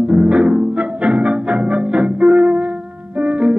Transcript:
(no speech)